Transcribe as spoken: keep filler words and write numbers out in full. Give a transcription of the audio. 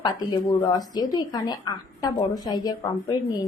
পাতিলেবুর রস। যেহেতু এখানে আটটা বড় সাইজের পমফ্রেট নিয়ে।